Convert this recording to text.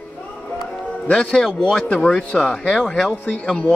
That's how white the roots are, how healthy and